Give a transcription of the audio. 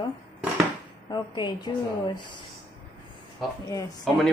Okay, juice. Yes. How many?